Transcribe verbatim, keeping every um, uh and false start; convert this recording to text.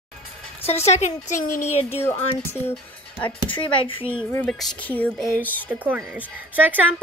So the second thing you need to do onto a three by three Rubik's Cube is the corners. So example,